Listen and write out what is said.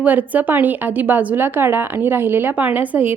वरचं पाणी आधी बाजूला काढा आणि राहिलेल्या पाण्यासहित.